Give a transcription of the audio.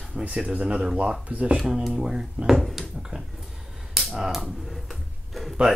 Let me see if there's another lock position anywhere. No? Okay. But